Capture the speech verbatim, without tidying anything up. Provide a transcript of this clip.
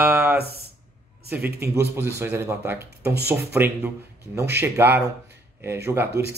Você vê que tem duas posições ali no ataque que estão sofrendo, que não chegaram, é, jogadores que